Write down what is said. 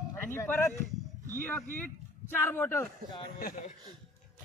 आणि परत एक इट चार बोट.